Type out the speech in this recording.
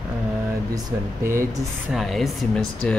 This one page size, you must